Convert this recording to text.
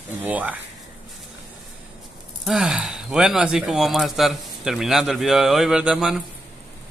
Buah. Bueno, así como vamos a estar terminando el video de hoy, ¿verdad, hermano?